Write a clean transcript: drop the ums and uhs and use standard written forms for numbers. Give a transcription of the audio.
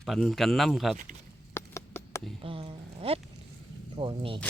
ปันกันนำครับ ปาด พ่อแม่